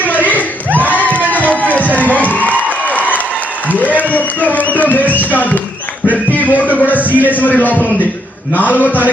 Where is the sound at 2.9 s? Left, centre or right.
Left.